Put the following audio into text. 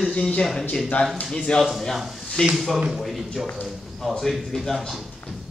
渐近线很简单，你只要怎么样，令分母为0就可以。哦，所以你这边这样写。